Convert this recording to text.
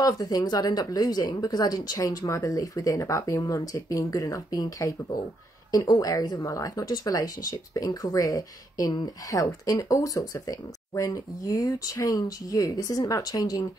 Of the things I'd end up losing because I didn't change my belief within about being wanted, being good enough, being capable in all areas of my life, not just relationships, but in career, in health, in all sorts of things. When you change you, this isn't about changing.